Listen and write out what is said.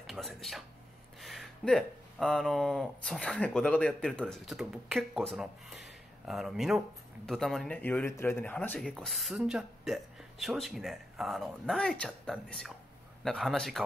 きませんでした。で、そんなね、ごたごたやってるとですね、ちょっと僕結構身のドタマにね、いろいろ言ってる間に話が結構進んじゃって、正直ね、萎えちゃったんですよ。なんか話変